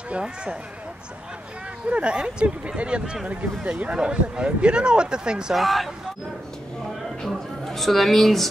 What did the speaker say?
Don't say. Don't say. You don't know. Any team can beat any other team on a given day. You don't know what the things are. So that means.